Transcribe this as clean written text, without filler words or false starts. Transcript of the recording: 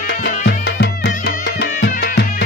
(no speech)